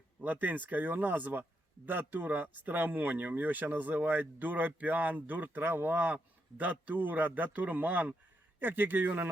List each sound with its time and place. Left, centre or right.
0.2 s speech: right